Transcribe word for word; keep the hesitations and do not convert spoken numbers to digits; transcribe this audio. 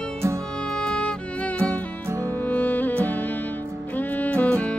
(no speech)